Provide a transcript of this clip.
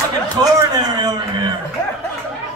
Coronary over here.